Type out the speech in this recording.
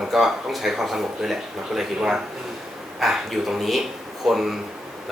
มันก็ต้องใช้ความสงบด้วยแหละเราก็เลยคิดว่า อ่ะอยู่ตรงนี้คน